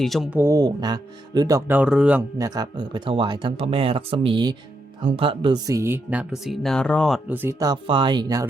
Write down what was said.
สีชมพูนะหรือดอกดาวเรืองนะครับไปถวายทั้งพระแม่ลักษมี ทั้งพระฤาษีนะฤาษีนารอดฤาษีตาไฟนะ